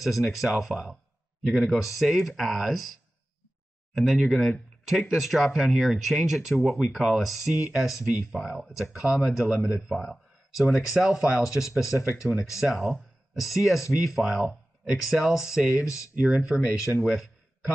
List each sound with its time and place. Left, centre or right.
0.0 s speech: centre
3.9 s speech: centre
7.5 s speech: centre